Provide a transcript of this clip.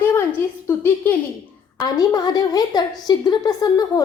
महादेवांची स्तुती केली आणि महादेव हे तर शीघ्र प्रसन्न.